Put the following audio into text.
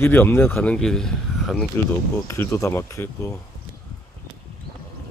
길이 없네요. 가는 길도 없고 길도 다 막혀있고.